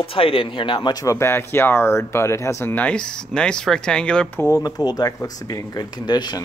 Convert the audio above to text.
Tight in here, not much of a backyard, but it has a nice, nice rectangular pool, and the pool deck looks to be in good condition.